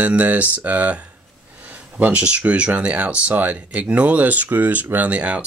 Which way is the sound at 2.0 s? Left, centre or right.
Right.